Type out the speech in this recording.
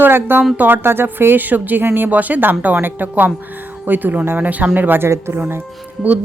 একদম তরতাজা ফ্রেশ সবজি এখানে নিয়ে বসে, দামটাও অনেকটা কম ওই তুলনায়, মানে সামনের বাজারের তুলনায়।